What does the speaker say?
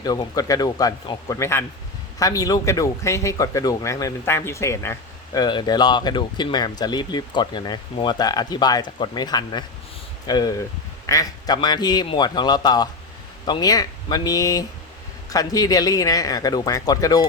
เดี๋ยวผมกดกระดูกก่อนโอ้กดไม่ทัน ถ้ามีรูปกระดูกให้กดกระดูกนะ มันเป็นแต้มพิเศษนะ เออ เดี๋ยวรอกระดูกขึ้นมามันจะรีบรีบกดกันนะ มัวแต่อธิบายจะกดไม่ทันนะ เออ อ่ะ กลับมาที่หมวดของเราต่อ ตรงเนี้ยมันมี Country Daily นะ อ่ะกระดูกมากดกระดูก